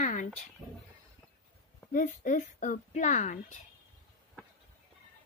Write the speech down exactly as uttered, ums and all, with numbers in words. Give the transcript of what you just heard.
Plant. This is a plant.